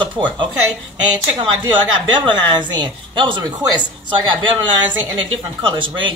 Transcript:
Support, okay? And check out my deal. I got beveling lines in. That was a request. So I got beveling lines in, and they're different colors. Red,